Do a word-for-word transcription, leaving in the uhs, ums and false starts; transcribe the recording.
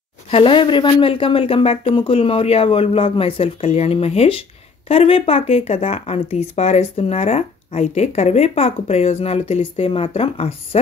Hello everyone, welcome welcome back to Mukul Maurya world blog. Myself Kalyani Mahesh. కరివేపాకే కదా అని తీసి పారేస్తున్నారా? అయితే కరివేపాకు ప్రయోజనాలు తెలిస్తే మాత్రం అస్సలు.